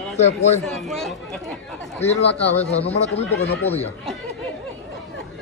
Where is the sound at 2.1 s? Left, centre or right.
Left.